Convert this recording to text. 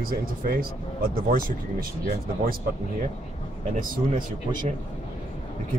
User interface, but the voice recognition, you have the voice button here, and as soon as you push it, you can